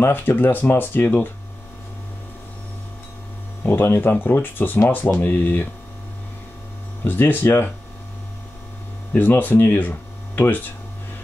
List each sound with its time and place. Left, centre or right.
0.0 s speech: left
3.6 s speech: left
7.1 s speech: left
9.1 s speech: left